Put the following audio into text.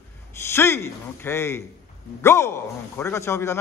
4、オッケー、5。これがチャオビだな。